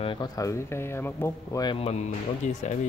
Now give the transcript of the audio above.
Có thử cái MacBook của em mình có chia sẻ.